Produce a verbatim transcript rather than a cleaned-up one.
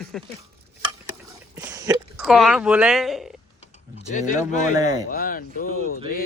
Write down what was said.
કોણ બોલે? જેલો બોલે. One two three.